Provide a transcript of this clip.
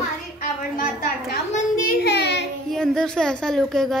हमारी आवड़ माता का मंदिर है। ये अंदर से ऐसा लुक है।